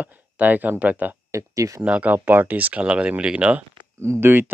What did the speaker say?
Tai khan pra ekta active Naga parties khan laga te mili kena duita.